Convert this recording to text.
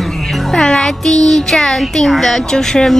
本来第一站定的就是。